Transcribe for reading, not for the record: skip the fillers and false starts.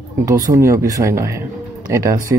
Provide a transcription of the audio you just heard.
দোষণীয় বিষয় নহে। এটা।